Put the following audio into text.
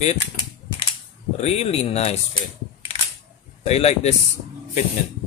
Fit. Really nice fit. I like this fitment.